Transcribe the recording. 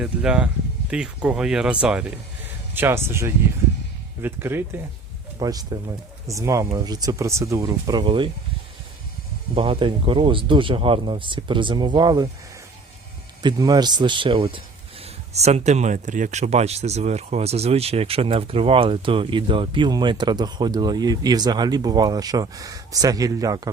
Для тих, в кого є розарії. Час вже їх відкрити. Бачите, ми з мамою вже цю процедуру провели. Багатенько роз, дуже гарно всі перезимували. Підмерз лише от сантиметр, якщо бачите зверху, а зазвичай, якщо не вкривали, то і до пів метра доходило, і взагалі бувало, що вся гілляка.